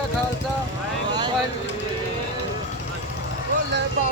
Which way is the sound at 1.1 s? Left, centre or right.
Centre.